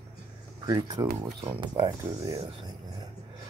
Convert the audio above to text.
Pretty cool what's on the back of this.